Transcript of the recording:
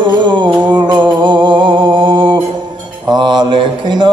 Alekina.